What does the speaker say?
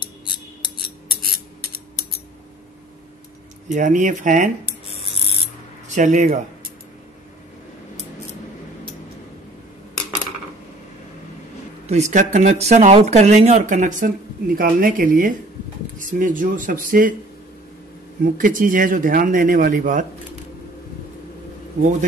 यानी ये फैन चलेगा। तो इसका कनेक्शन आउट कर लेंगे और कनेक्शन निकालने के लिए इसमें जो सबसे मुख्य चीज है, जो ध्यान देने वाली बात, वो।